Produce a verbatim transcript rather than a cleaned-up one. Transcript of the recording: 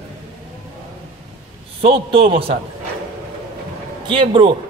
Soltou, moçada. Quebrou.